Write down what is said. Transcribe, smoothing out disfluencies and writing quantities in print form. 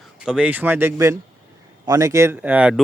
তবে এই সময় দেখবেন অনেকের।